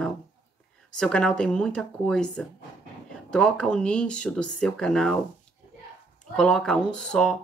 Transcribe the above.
Seu canal tem muita coisa. Troca o nicho do seu canal. Coloca um só.